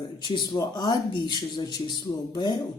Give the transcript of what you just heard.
Число А більше за число Б у